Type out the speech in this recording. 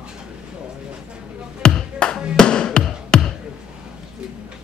Is everything okay over here for you?